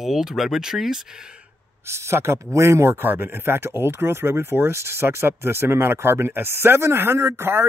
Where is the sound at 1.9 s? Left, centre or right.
Right.